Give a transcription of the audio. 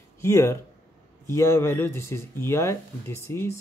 Here EI value, this is EI, this is.